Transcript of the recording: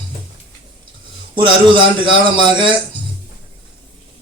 ஒரு 60 ஆண்டு காலமாக.